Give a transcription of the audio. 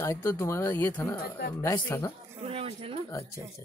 आज तो तुम्हारा ये था ना, मैच था ना? टूर्नामेंट है ना। अच्छा।